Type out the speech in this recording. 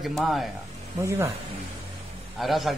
Jema ya. Oh, jema. Ara asal